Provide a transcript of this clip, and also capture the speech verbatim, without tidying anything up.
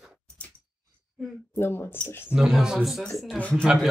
Hmm. No monsters. No No monsters. Monsters, no. Happy.